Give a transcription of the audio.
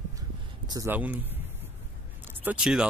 Esta es la uni. Está chida.